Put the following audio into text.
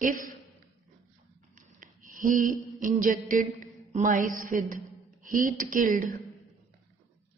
If he injected mice with heat-killed